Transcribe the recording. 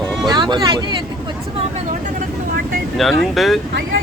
മതി മതി മതി. ഞണ്ട്.